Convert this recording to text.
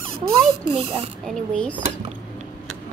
Light makeup anyways.